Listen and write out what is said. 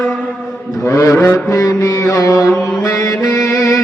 ধরতে নিয়ম মেনে।